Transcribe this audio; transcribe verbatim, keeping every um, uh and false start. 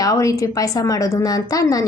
ಯಾವ ರೀತಿ ಪಾಯಸ ಮಾಡೋದನ್ನ ಅಂತ ನಾನು.